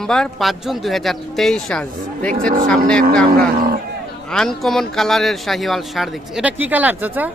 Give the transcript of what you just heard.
Number 5 June 2023 আজ দেখছেন সামনে একটা আমরা আনকমন কালারের শাহিওয়াল সার দেখছি। এটা কি কালার চাচা?